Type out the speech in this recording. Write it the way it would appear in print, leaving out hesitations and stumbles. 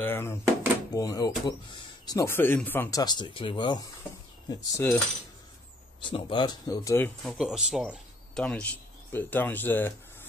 Down and warm it up, but it's not fitting fantastically well. It's not bad, it'll do. I've got a slight bit of damage there.